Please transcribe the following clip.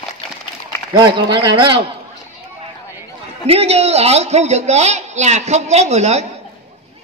Rồi còn bạn nào nữa không? Nếu như ở khu vực đó là không có người lớn.